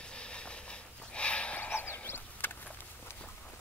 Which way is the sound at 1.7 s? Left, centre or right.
Left.